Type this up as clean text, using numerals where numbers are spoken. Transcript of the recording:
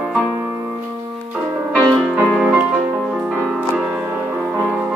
(no speech)